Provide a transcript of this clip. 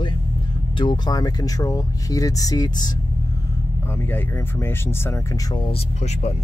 Dual climate control, heated seats. You got your information center controls, push button.